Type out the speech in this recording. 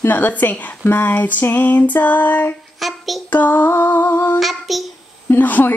No, let's sing. My chains are happy. Gone. Happy. No,